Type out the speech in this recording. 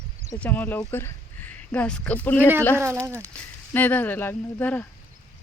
त्याच्यामुळे लवकर घास कापून घेतला. नाही धरा लागणार, धरा.